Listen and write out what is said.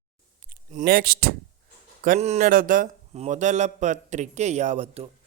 Next, ಕನ್ನಡದ ಮೊದಲ ಪತ್ರಿಕೆ ಯಾವುದು?